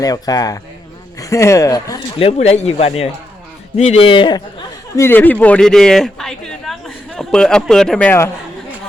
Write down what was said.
แล้วค่ะ เหลือผู้ใดอีกวันนี้ นี่เด นี่เดพี่โบดีเด ถ่ายคืนบ้าง เอาเปิดให้แม่วะ